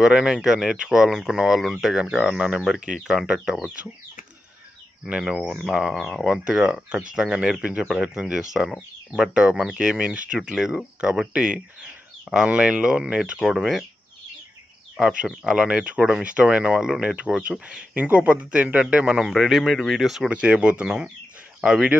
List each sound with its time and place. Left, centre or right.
0.0 s speech: centre
2.0 s speech: centre
5.0 s speech: centre
11.8 s bird: centre
12.4 s speech: centre
15.0 s speech: centre
20.2 s speech: centre